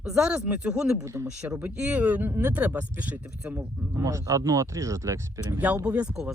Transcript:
Зараз ми цього не будемо ще робити. І не треба спішити в цьому. Может, одну отрежешь для эксперимента? Я обов'язково.